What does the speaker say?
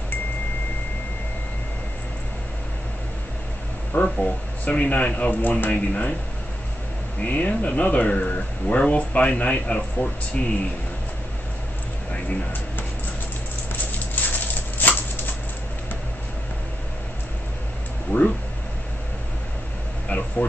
Purple, 79 of 199. And another Werewolf by Night out of 1499. Groot out of